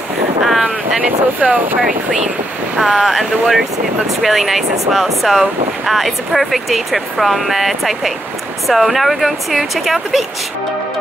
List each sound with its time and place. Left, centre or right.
0.4 s boat: centre
0.7 s speech: right
2.8 s speech: centre